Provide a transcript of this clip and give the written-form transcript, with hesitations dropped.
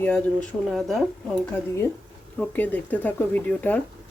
পেঁয়াজ, রসুন, আদা, লঙ্কা দিয়ে। ওকে, দেখতে থাকো ভিডিওটা।